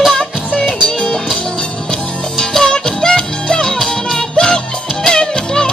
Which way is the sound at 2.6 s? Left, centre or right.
Left.